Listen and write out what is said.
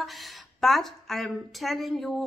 But I'm telling you,